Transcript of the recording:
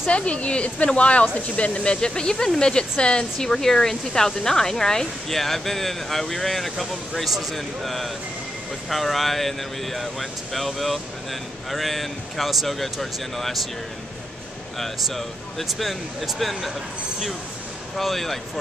Said it's been a while since you've been in the midget, but you've been in the midget since you were here in 2009, right? Yeah, I've been in. We ran a couple of races in with POWRi, and then we went to Belleville, and then I ran Calistoga towards the end of last year, and so it's been a few, probably like 4